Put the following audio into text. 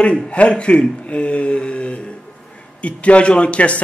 Her köyün ihtiyacı olan kestane.